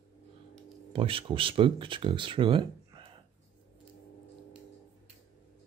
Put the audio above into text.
Bicycle spoke to go through it.